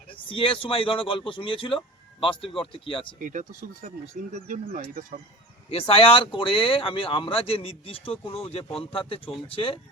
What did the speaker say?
CA সময় এই ধরনের গল্প শুনিয়েছিল, বাস্তবিক অর্থে কি আছে? এটা তো শুধু স্যার মুসলিমদের জন্য নয়, এটা সব এসআইআর করে আমরা যে নির্দিষ্ট কোনো যে পন্থাতে চলছে।